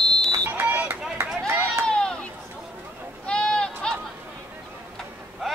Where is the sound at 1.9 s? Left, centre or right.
Centre.